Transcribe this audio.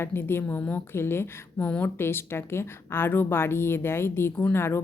চাটনি দিয়ে মোমো খেলে মোমোর টেস্টটাকে আরও বাড়িয়ে দেয়, দ্বিগুণ আরও।